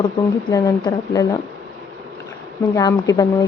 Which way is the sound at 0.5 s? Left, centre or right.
Centre.